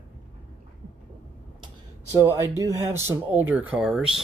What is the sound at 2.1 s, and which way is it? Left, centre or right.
Speech, centre.